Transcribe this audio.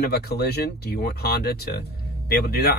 Of a collision, do you want Honda to be able to do that?